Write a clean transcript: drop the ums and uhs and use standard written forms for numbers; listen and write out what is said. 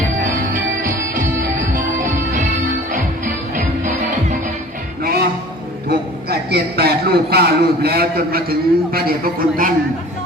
เนาะถูก7 8รูป9รูปแล้วจนมาถึงพระเดชพระคุณท่าน